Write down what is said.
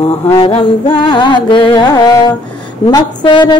माह रमज़ान गया। मग़फ़िरत।